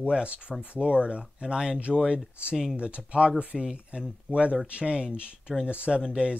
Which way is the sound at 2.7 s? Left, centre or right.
Right.